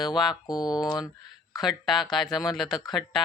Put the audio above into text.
वाकून खत टाकायचं म्हटलं तर खत.